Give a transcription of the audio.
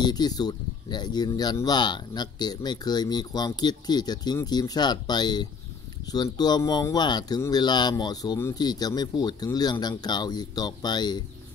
ที่สุด และยืนยันว่านักเตะไม่เคยมีความคิดที่จะทิ้งทีมชาติไป ส่วนตัวมองว่าถึงเวลาเหมาะสมที่จะไม่พูดถึงเรื่องดังกล่าวอีกต่อไป